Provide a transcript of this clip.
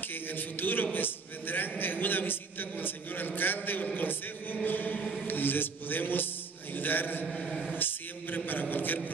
Que en el futuro pues vendrán en una visita con el señor alcalde o el consejo, les podemos ayudar siempre para cualquier